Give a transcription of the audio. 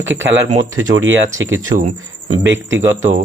খেলার মধ্যে জড়িয়ে আছে কিছু ব্যক্তিগত।